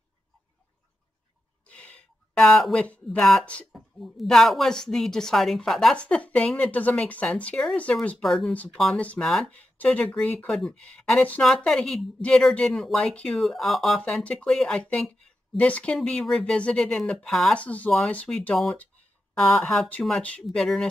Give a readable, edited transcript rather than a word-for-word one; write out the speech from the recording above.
With that, that was the deciding fact. That's the thing that doesn't make sense here, is there was burdens upon this man to a degree he couldn't. And it's not that he did or didn't like you authentically. I think this can be revisited in the past as long as we don't have too much bitterness.